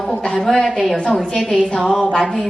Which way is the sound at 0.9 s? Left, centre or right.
Left.